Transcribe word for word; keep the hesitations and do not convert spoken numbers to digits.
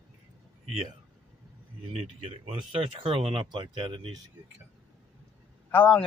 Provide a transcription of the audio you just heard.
Yeah, you need to get it. When it starts curling up like that, it needs to get cut. How long?